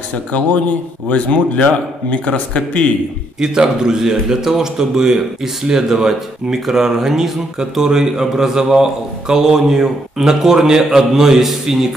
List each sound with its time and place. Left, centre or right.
0.1 s speech: left
3.3 s a man's voice: centre